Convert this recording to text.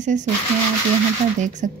से सूखे आप यहाँ पर देख सकते।